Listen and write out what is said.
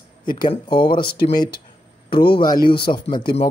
It can overestimate true values of